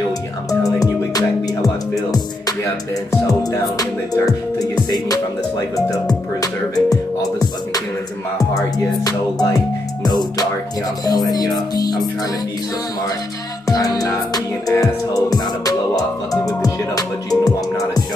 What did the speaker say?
Yeah, I'm telling you exactly how I feel. Yeah, I've been so down in the dirt till you save me from this life of double preserving all this fucking feelings in my heart. Yeah, so light, no dark. Yeah, I'm telling ya, I'm trying to be so smart, trying to not be an asshole, not a blow off, fucking with the shit up, but you know I'm not a show.